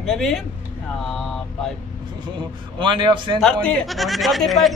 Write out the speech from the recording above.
Maybe 5. One day absent. 30, 35.